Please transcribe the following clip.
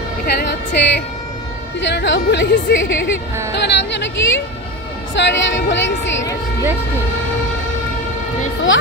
এখানে হচ্ছে কি যেন নাম ভুলে গেছি, তোমার নাম যেন কি? সরি আমি ভুলে গেছি।